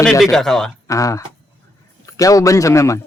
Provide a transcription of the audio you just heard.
પનીર ટીકા ખાવા. હા, કેવું બનશે મહેમાન?